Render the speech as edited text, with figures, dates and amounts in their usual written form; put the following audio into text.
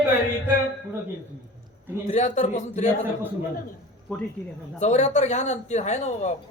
करीत. पुढं गेले तुम्ही. 73 पासून, 73. पासून घ्या. कुठे 74 घ्या ना, ते आहे ना बाबा.